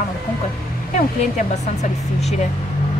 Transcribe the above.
Che comunque è un cliente abbastanza difficile.